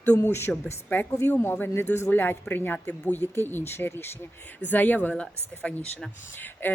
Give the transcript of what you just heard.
Тому що безпекові умови не дозволяють прийняти будь-яке інше рішення, заявила Стефанішина.